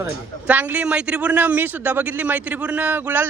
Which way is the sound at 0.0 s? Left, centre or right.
Centre.